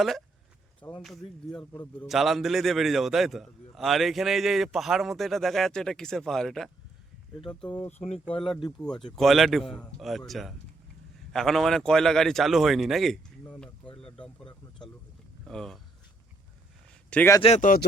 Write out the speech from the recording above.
তাহলে চালানটা দিক, দেওয়ার পরে বেরোবো। চালান দিলেই দিয়ে বেরিয়ে যাবো, তাই তো? আর এইখানে এই যে পাহাড় মতো এটা দেখা যাচ্ছে, এটা কিসের পাহাড় এটা? এটা তো শুনি কয়লার ডিপু আছে। কয়লা ডিপু। হ্যাঁ, আচ্ছা, এখনো মানে কয়লা গাড়ি চালু হয়নি নাকি? না না, কয়লা ডাম্পার এখনো চালু হয়নি। ও ঠিক আছে, তো।